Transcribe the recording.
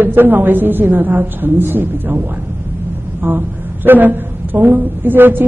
真常唯心系呢，它成系比较晚啊，所以呢，从一些经。